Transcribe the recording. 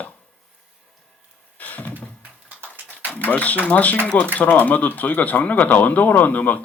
말씀하신 것처럼 아마도 저희가 장르가 다 언더그라운드 음악.